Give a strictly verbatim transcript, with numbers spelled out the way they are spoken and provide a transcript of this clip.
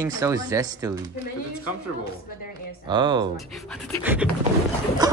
So zestily. It's comfortable. Oh.